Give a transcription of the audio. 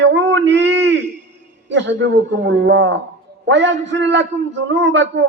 ফাত্তাবিউনি ইউহিব্বুকুমুল্লাহ ওয়া ইয়াগফির লাকুম যুনুবাকুম।